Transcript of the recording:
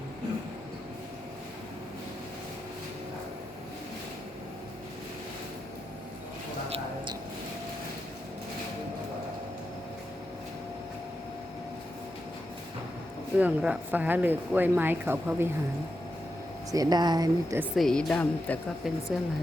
เอื้องระฟ้าหรือกล้วยไม้เขาพระวิหาร เสียดายมีแต่สีดำแต่ก็เป็นเสื้อลาย